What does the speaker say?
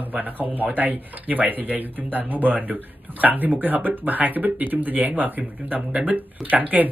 Và nó không mỏi tay. Như vậy thì dây của chúng ta mới bền được. Tặng thêm một cái hộp bích và hai cái bích để chúng ta dán vào khi mà chúng ta muốn đánh bích. Tặng kèm.